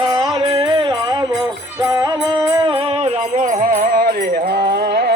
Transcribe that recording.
Hare Ram Ram Ram Hare Hare.